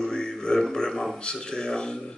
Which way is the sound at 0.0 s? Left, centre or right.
Centre.